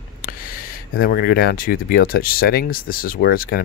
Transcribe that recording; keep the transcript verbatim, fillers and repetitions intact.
And then we're gonna go down to the B L Touch settings. This is where it's gonna